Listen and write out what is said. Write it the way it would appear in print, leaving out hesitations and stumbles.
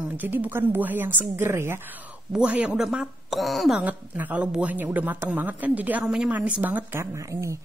Jadi bukan buah yang seger ya, buah yang udah mateng banget. Nah kalau buahnya udah mateng banget kan jadi aromanya manis banget kan. Nah ini.